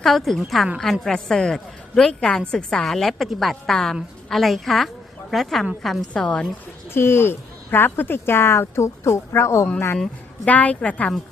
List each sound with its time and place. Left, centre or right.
0.0 s a woman's voice: centre
6.9 s speech: left
10.4 s a woman's voice: centre